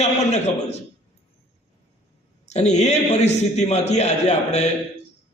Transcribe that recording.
આપણને ખબર છે. અને એ પરિસ્થિતિમાંથી આજે આપણે.